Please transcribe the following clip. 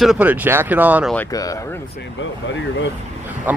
Should have put a jacket on or like a... Yeah, we're in the same boat, buddy. You're both... I'm